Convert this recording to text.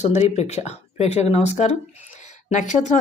సుందరి ప్రేక్షకు నమస్కారం. నక్షత్ర.